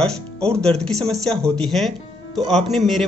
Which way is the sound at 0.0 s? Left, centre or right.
Centre.